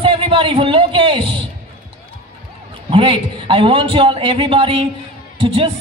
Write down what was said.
Everybody for Lokesh. Great. I want you all, everybody, to just